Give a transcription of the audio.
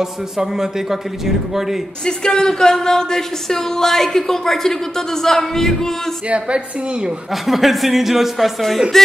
Posso só me manter com aquele dinheiro que eu guardei. Se inscreve no canal, deixa o seu like, compartilha com todos os amigos. E aperta o sininho. Aperta o sininho de notificação aí.